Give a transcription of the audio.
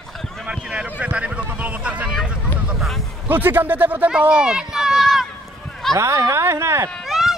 Dobře, Martine, dobře, tady by to bylo otevřený, dobře to jsem zatáhl. Kluci, kam jdete pro ten balón? Hraj, hraj hned!